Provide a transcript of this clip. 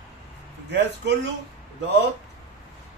في الجهاز كله اضاءات.